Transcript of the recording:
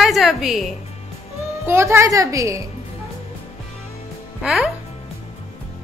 যাবি? কোথায় যাবি? হ্যাঁ?